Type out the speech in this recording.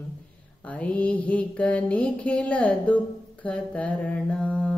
ऐहिक निखिल दुःखतरणा.